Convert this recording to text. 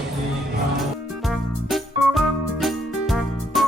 (no speech)